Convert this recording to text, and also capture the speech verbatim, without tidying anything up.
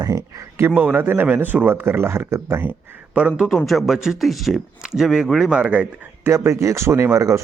नाही, किंबहुना ते नव्याने सुरुवात करायला हरकत नाही. परंतु तुमच्या बचतीचे जे वेगवेगळे मार्ग आहेत, त्यापैकी एक सोने मार्ग असू.